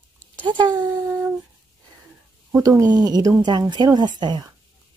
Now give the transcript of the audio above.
짜잔! 호동이 이동장 새로 샀어요.